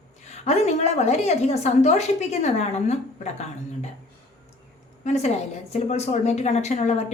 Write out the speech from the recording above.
അത് നിങ്ങളെ വളരെയധികം സന്തോഷിപ്പിക്കുന്നതാണെന്നും ഇവിടെ കാണുന്നുണ്ട്. മനസ്സിലായില്ലേ? ചിലപ്പോൾ സോൾമേറ്റ് കണക്ഷനുള്ളവരുടെ.